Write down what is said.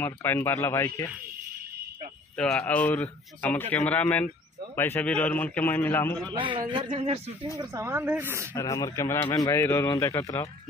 हमार पाइन बारला भाई के। तो और हमार कैमरामैन भाई से भी रोल मन के मैं मिला हूँ। शूटिंग कर सामान दे। और हमार कैमरामैन भाई रोल मन देखत रहो।